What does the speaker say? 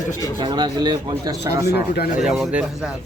ট্যাংরা গেলে 50 টাকা শো। এই যে আমাদের।